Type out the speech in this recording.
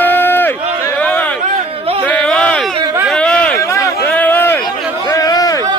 Se va, se va, se va, se va.